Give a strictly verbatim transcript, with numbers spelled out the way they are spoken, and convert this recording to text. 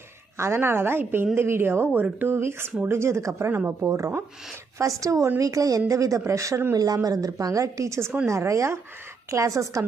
அதனால தான் இப்போ இந்த வீடியோவை ஒரு டூ வீக்ஸ் முடிஞ்சதுக்கப்புறம் நம்ம போடுறோம். ஃபஸ்ட்டு ஒன் வீக்கில் எந்த வித ப்ரெஷரும் இல்லாமல் இருந்திருப்பாங்க. டீச்சர்ஸ்க்கும் நிறையா கிளாஸஸ் கம்.